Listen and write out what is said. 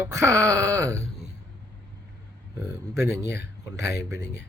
ค่ะ มันเป็นอย่างเงี้ยคนไทยมันเป็นอย่างเงี้ย